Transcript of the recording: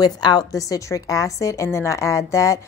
without the citric acid, and then I add that.